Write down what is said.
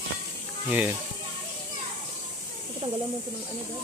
Yeah. Tanggalan mo ito ng ano.